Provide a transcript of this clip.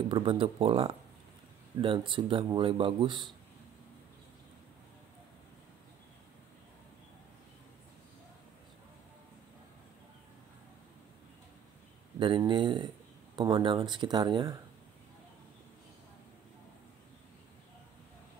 Berbentuk pola dan sudah mulai bagus. Dan ini pemandangan sekitarnya.